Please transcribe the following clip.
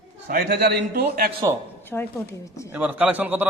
60,000 into 100। 6 কোটি হচ্ছে। এবার কালেকশন কত?